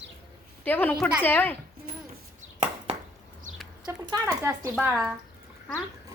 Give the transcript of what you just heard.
ते म्हणून खुर्ची आहे होय. चप्पल काढायची असते बाळा. हा.